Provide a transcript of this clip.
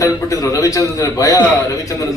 ಹೇಳ್ಬಿಟ್ಟಿದ್ರು, ರವಿಚಂದ್ರನ್ ಅಂದ್ರೆ ಭಯ, ರವಿಚಂದ್ರನ್.